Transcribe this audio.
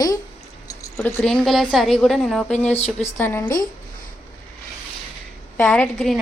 ఇప్పుడు green colour sari కూడా నేను ఓపెన్ చేసి చూపిస్తానండి. Parrot green.